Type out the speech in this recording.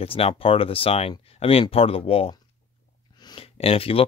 It's now part of the sign. I mean, part of the wall. And if you look